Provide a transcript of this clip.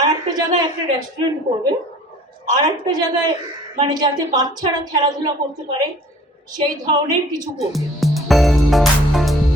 আর একটা জায়গায় একটা রেস্টুরেন্ট করবে, আর একটা জায়গায় মানে যাতে বাচ্চারা খেলাধুলা করতে পারে সেই ধরনের কিছু করবে।